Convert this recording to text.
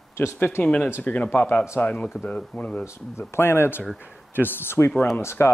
Just 15 minutes if you're going to pop outside and look at one of the planets or just sweep around the sky.